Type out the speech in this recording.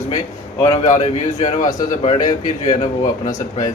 में, और हमारे व्यूज़ जो है ना वो आस्ते आस्ते बढ़ रहे हैं, फिर जो है ना वो अपना सरप्राइज।